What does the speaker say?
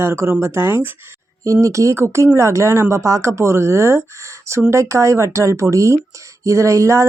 எல்லாருக்கும் ரொம்ப thanks. இன்றைக்கி குக்கிங் விலாகில் நம்ம பார்க்க போகிறது சுண்டைக்காய் வற்றல் பொடி. இதில் இல்லாத